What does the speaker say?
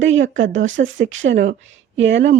యొక్క దోష శిక్షను ఏల.